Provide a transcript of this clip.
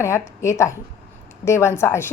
येत आहे. देवांचा आशीर्वाद.